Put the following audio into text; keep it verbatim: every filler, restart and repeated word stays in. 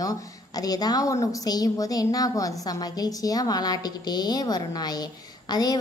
அது ஏதாவது ஒன்று செய்யும்போது என்ன ஆகும்? அது ச மகிழ்ச்சியாக வாலாட்டிக்கிட்டே வரும் நாய். அதே.